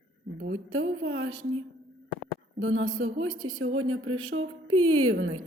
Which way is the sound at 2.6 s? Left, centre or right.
Right.